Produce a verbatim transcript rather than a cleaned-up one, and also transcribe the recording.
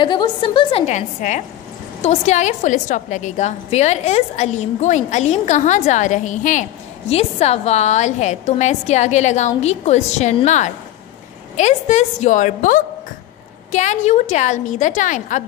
अगर वो simple sentence है तो उसके आगे फुल स्टॉप लगेगा। Where is Aleem going? Aleem कहाँ जा रहे हैं? ये सवाल है तो मैं इसके आगे लगाऊंगी question mark. Is this your book? Can you tell me the time? अब।